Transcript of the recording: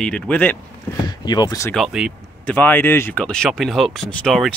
Needed with it. You've obviously got the dividers, you've got the shopping hooks and storage.